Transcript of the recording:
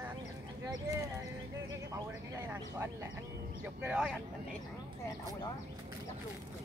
Anh rơi cái bầu này ngay đây nè, còn anh dục cái đó, anh chạy thẳng xe anh đậu rồi đó, gấp luôn.